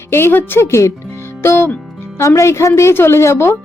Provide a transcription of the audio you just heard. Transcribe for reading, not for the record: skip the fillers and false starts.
এই হচ্ছে গেট। তো আমরা এখান দিয়ে চলে যাব।